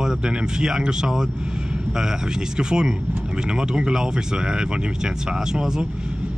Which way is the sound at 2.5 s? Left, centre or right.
Centre.